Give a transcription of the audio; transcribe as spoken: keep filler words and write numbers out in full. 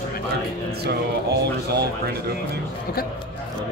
So I'll resolve Branded Opening. Okay.